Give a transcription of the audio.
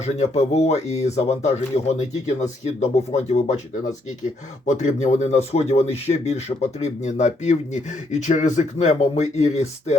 ПВО і завантаження його не тільки на східному фронті. Ви бачите, наскільки потрібні вони на сході, вони ще більше потрібні на півдні. І чи ризикнемо ми Іріс-Т?